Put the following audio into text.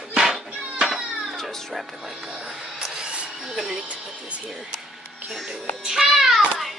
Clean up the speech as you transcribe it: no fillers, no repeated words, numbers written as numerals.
Just wrap it like that. I'm gonna need to put this here. Can't do it.